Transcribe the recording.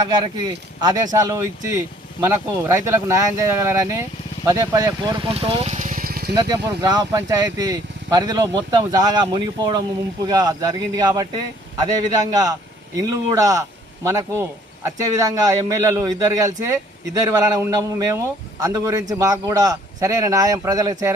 గారికి ఆదేశాలు ఇచ్చి మనకు రైతులకు న్యాయం చేయగలరని పదే పదే కోరుకుంటూ, చిన్నతెంపూరు గ్రామ పంచాయతీ పరిధిలో మొత్తం జాగా మునిగిపోవడం ముంపుగా జరిగింది కాబట్టి అదేవిధంగా ఇండ్లు కూడా మనకు వచ్చే విధంగా ఎమ్మెల్యేలు ఇద్దరు కలిసి ఇద్దరి వలన ఉన్నాము మేము. అందు గురించి మాకు కూడా సరైన న్యాయం ప్రజలకు.